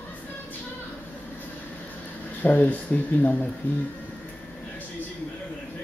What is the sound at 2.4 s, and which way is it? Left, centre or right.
Speech, left.